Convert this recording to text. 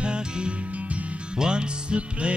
Kentucky, once the place.